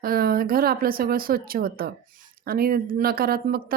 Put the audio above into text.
घर आपलं सगळं स्वच्छ होतं आणि नकारात्मकता.